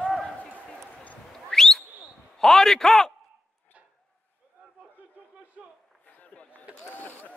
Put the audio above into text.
Harika!